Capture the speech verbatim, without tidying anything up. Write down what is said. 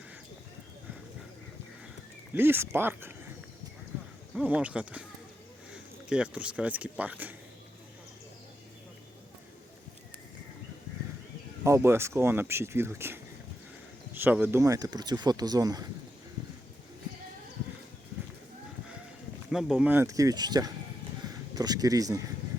Ліс, парк. Ну, можна сказати, такий як Трускавецький парк. Обов'язково напишіть відгуки, що ви думаєте про цю фотозону. Ну, бо в мене такі відчуття трошки різні.